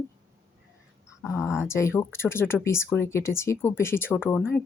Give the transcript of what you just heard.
যাই হোক, ছোট ছোট পিস করে কেটেছি, খুব বেশি ছোটও না।